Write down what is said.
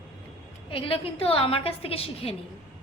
এগুলো কিন্তু আমার কাছ থেকে শিখে নি।